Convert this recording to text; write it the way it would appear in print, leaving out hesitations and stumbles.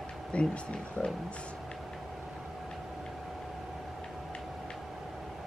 Things need clothes.